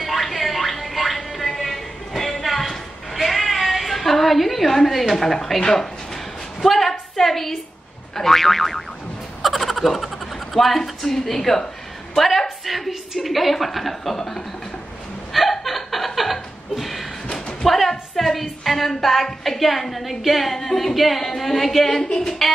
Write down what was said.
Again and again and again and again. Ah, yun na yun. Madali lang pala. Okay, go. What up, Sebbies? Aray ko. Go. 1, 2, 3, go. What up, Sebbies? Ginagaya ko ng anak ko. What up, Sebbies? And I'm back again and again and again and again.